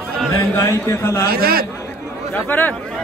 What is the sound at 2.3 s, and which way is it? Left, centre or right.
Speech, left.